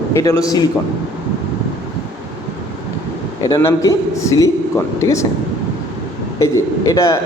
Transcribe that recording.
এটা হলো সিলিকন, এটার নাম কি? সিলিকন, ঠিক আছে। এই যে এটা।